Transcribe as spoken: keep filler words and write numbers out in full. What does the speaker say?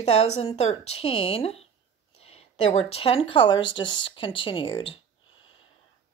thousand thirteen, there were ten colors discontinued.